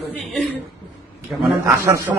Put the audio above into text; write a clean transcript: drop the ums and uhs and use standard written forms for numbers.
মানে আসার সময়।